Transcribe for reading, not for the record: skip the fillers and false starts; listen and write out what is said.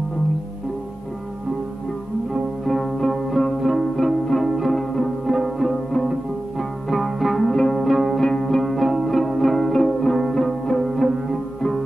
(no speech)